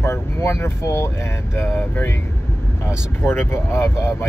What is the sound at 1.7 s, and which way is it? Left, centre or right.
Speech, left.